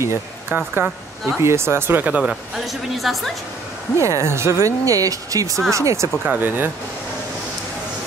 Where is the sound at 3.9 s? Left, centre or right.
Right.